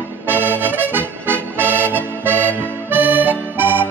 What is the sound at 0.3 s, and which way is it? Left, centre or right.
Music, right.